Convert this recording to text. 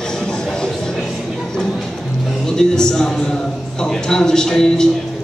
We'll do this song called Times Are Strange.